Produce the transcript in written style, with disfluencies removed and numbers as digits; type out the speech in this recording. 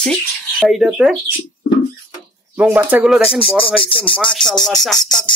এইটাতে। এবং বাচ্চাগুলো দেখেন বড় হয়ে গেছে মাশাআল্লাহ। চারটা।